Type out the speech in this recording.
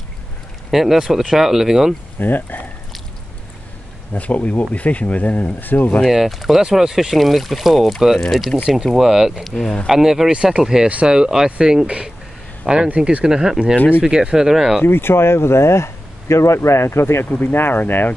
Yeah, that's what the trout are living on. Yeah. That's what we will be fishing with, isn't it? Silver. Yeah. Well, that's what I was fishing in with before, but it didn't seem to work. Yeah. And they're very settled here, so I don't think it's going to happen here unless we get further out. Do we try over there? Go right round, because I think it could be narrow now.